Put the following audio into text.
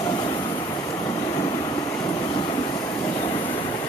(no speech)